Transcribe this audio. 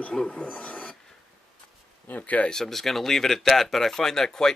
Movements. Okay, so I'm just going to leave it at that, but I find that quite